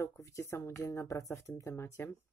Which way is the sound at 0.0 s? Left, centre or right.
Left.